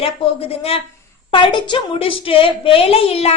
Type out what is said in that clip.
போகுதுங்க. படிச்சு முடிச்சுட்டு வேலை இல்லாம.